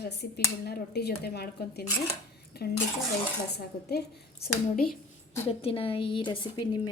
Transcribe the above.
ರೆಸಿಪಿಗಳನ್ನ ರೊಟ್ಟಿ ಜೊತೆ ಮಾಡ್ಕೊಂಡು ತಿಂದರೆ ಖಂಡಿತ ವೆಯ್ಟ್ ಲಾಸ್ ಆಗುತ್ತೆ. ಸೊ ನೋಡಿ, ಇವತ್ತಿನ ಈ ರೆಸಿಪಿ ನಿಮ್ಮ.